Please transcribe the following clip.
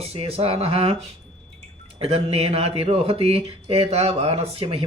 శేషానః యదన్నేనాతిరోహతి ఏతావానస్య మహిమ.